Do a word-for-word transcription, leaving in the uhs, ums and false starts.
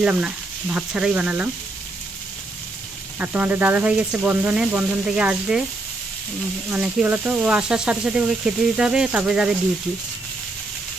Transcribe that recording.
দিলাম না, ভাত ছাড়াই বানালাম। আর তোমাদের দাদাভাই গেছে বন্ধনে, বন্ধন থেকে আসবে, মানে কি বলতো, ও আসার সাথে সাথে ওকে খেতে দিতে হবে, তারপরে যাবে ডিউটি।